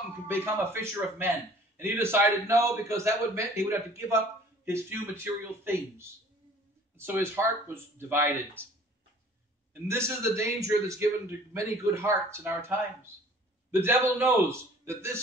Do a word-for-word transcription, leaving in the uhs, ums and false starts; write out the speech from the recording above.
And become a fisher of men. And he decided no, because that would mean he would have to give up his few material things. And so his heart was divided. And this is the danger that's given to many good hearts in our times. The devil knows that this